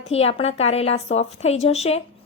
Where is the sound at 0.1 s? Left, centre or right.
Left.